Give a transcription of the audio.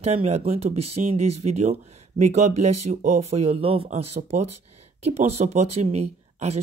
Time you are going to be seeing this video. May God bless you all for your love and support. Keep on supporting me as a